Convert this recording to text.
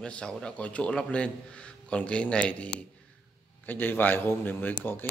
1m6 đã có chỗ lắp lên. Còn cái này thì cách đây vài hôm thì mới có cái.